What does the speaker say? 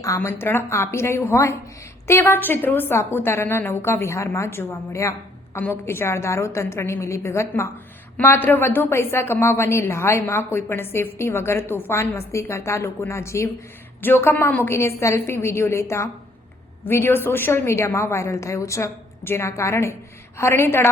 આમંત્રણ આપી રહ્યું હોય તેવા ચિત્રો સાપુતારાના નૌકા વિહારમાં જોવા મળ્યા. અમુક ઇજારદારો તંત્રની મિલીભગતમાં માત્ર વધુ પૈસા કમાવવાની લહાયમાં કોઈપણ સેફટી વગર તોફાન મસ્તી કરતા લોકોના જીવ જોખમમાં મૂકીને સેલ્ફી વિડીયો લેતા વિડીયો સોશિયલ મીડિયામાં વાયરલ થયો છે, જેના કારણે હરણી તળાવ.